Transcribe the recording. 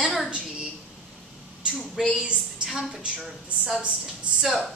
Energy to raise the temperature of the substance. So,